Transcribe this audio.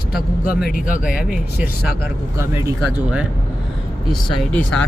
Gugga Medica गया भी, सिरसा कर गुग्गा मेडिका जो है इस साइड हिसार।